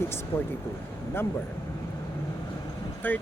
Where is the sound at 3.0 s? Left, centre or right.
Left.